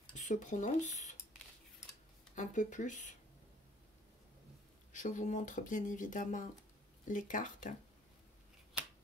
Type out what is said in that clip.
Se prononce un peu plus. Je vous montre bien évidemment les cartes.